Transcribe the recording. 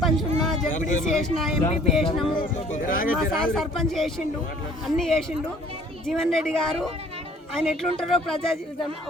సర్పంచ్ ఉన్నా, జడ్పీటీసీ చేసిన, ఎంపీపీ చేసినాము, మా సార్ సర్పంచ్ చేసిండు, అన్నీ చేసిండు. జీవన్ రెడ్డి గారు ఆయన ఎట్లుంటారో ప్రజా జీవితం.